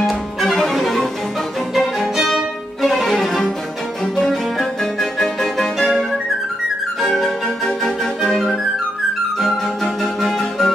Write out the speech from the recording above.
(no speech)